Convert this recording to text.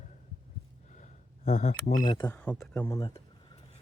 Ага, монета. От така монета.